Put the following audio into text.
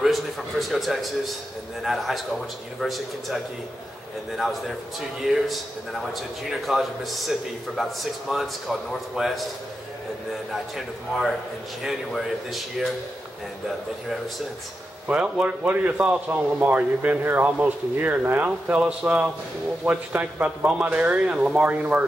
Originally from Frisco, Texas, and then out of high school I went to the University of Kentucky, and then I was there for 2 years, and then I went to junior college in Mississippi for about 6 months called Northwest, and then I came to Lamar in January of this year, and been here ever since. Well, what are your thoughts on Lamar? You've been here almost a year now. Tell us what you think about the Beaumont area and Lamar University.